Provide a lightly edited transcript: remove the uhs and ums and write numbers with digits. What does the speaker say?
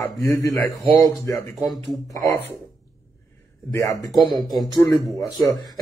Behaving like hogs. They have become too powerful. They have become uncontrollable as well.